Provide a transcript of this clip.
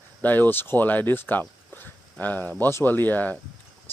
Dioscorealis กับ Boswellia.